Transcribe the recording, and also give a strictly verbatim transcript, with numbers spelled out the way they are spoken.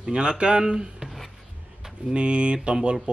Menyalakan. Ini tombol.